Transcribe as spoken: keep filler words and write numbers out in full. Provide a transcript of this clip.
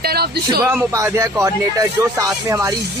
Shubham Upadhyay coordinator, जो साथ में हमारी।